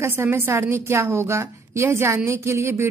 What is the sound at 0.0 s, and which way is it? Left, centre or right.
A woman's voice, right.